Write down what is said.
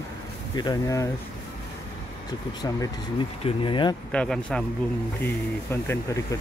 Kiranya cukup sampai di sini videonya ya. Kita akan sambung di konten berikutnya.